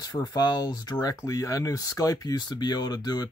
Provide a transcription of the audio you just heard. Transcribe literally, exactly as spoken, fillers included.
Files directly. I knew Skype used to be able to do it.